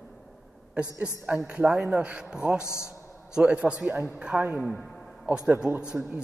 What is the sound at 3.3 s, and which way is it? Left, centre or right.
A woman's voice, centre.